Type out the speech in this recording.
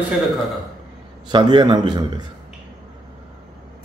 किसने रखा था? सादिया का नाम किसने रखा था?